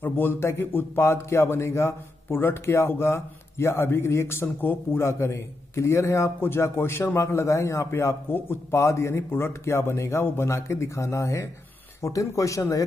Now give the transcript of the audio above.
और बोलता है कि उत्पाद क्या बनेगा, प्रोडक्ट क्या होगा, या अभी रिएक्शन को पूरा करें। क्लियर है आपको? जहाँ क्वेश्चन मार्क लगाए यहाँ पे आपको उत्पाद यानी प्रोडक्ट क्या बनेगा वो बना के दिखाना है। 14 क्वेश्चन रहेगा।